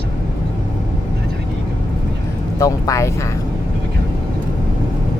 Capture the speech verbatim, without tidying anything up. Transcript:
ตรงไปค่ะ